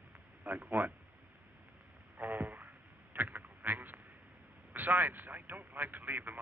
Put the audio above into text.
Like what? Oh, technical things. Besides, I don't like to leave them.